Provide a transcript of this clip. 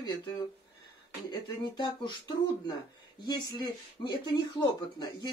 Советую. Это не так уж трудно, если это не хлопотно.